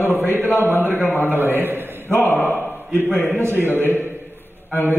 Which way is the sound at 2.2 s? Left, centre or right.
Left.